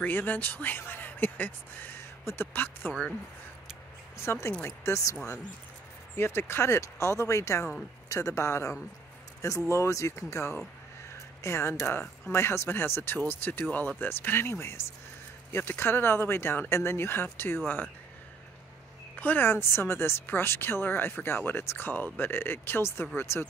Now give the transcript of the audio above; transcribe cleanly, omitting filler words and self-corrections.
Eventually, but anyways, with the buckthorn, something like this one, you have to cut it all the way down to the bottom, as low as you can go. And my husband has the tools to do all of this. But anyways, you have to cut it all the way down, and then you have to put on some of this brush killer. I forgot what it's called, but it kills the roots. So